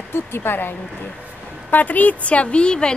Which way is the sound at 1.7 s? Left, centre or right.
Left.